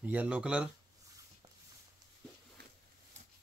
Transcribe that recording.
Yellow colour.